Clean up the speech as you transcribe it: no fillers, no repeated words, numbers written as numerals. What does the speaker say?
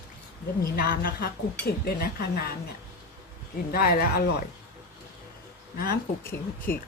แล้วมีน้ำนะคะคุกคิกด้วยนะคะน้ำเนี่ย กินได้แล้วอร่อย น้ำคุกคิกคุกคิก